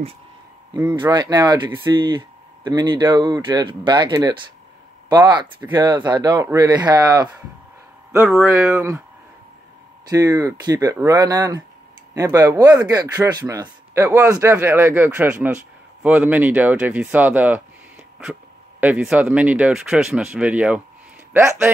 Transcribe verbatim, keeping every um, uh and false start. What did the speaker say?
Right now, as you can see, the Mini Doge is back in its box because I don't really have the room to keep it running. Yeah, but it was a good Christmas. It was definitely a good Christmas for the Mini Doge. If you saw the if you saw the Mini Doge Christmas video, that thing.